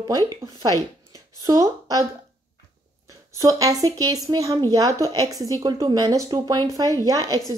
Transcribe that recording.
0.5। सो ऐसे केस में हम या तो x is equal to -2.5 या x is